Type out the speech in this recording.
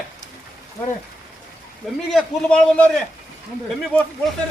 ಎಮ್ಮಿಗೆ ಕೂದಲು ಭಾಳ ಬಂದವ್ರಿ. ಎಮ್ಮಿ ಬೋಳ್ಸ್ತಾರ್ರಿ.